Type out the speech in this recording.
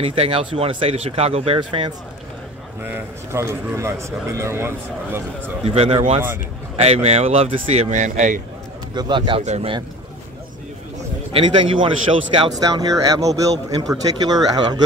Anything else you want to say to Chicago Bears fans? Man, Chicago's real nice. I've been there once. I love it. So you've been there once? Hey, man, we love to see it, man. Hey, good luck out there, man. Anything you want to show scouts down here at Mobile in particular? How good